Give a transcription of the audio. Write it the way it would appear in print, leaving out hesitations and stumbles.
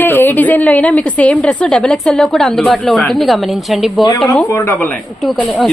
ఏ design లో అయినా మీకు same dress XXL లో కూడా అందుబాటులో ఉంటుంది, గమనించండి. Bottom 499. Two colour.